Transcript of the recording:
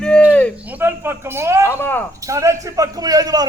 முதல் பக்கமும் ஆமா. கடைசி பக்கமும் எழுதுவார்.